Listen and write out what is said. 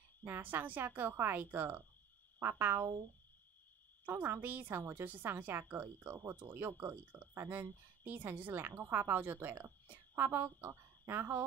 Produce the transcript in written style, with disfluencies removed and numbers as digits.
那上下各画一个花苞。通常第一层我就是上下各一个，或左右各一个，反正第一层就是两个花苞就对了。花苞哦，然后。